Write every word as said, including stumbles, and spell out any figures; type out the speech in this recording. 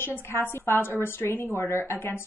Cassie filed a restraining order against.